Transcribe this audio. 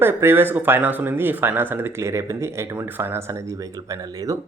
ప్రీవియస్గా ఫైనాన్స్ ఉంది. ఈ ఫైనాన్స్ అనేది క్లియర్ అయిపోయింది. ఎటువంటి ఫైనాన్స్ అనేది వెహికల్ పైన లేదు.